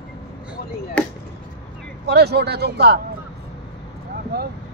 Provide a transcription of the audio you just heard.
अरे शॉट है चौका।